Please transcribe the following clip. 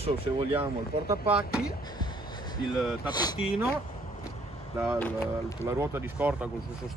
Se vogliamo il portapacchi, il tappetino, la ruota di scorta col suo sostegno.